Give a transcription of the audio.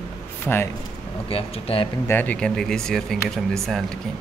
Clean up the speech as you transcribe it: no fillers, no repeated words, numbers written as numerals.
5. Okay, after typing that, you can release your finger from this Alt key.